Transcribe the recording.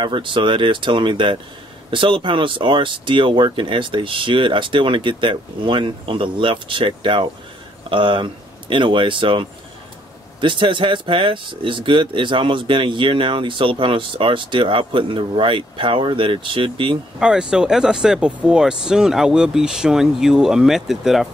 Average, so that is telling me that the solar panels are still working as they should. I still want to get that one on the left checked out. Anyway, so this test has passed. It's good. It's almost been a year now. These solar panels are still outputting the right power that it should be. All right, so as I said before, soon I will be showing you a method that I